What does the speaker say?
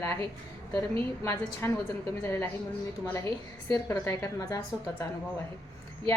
आहे. तर मी माझं छान वजन कमी झालेलं आहे, म्हणून मी तुम्हाला हे शेअर करत आहे, कारण माझा हा स्वतःचा अनुभव आहे. या.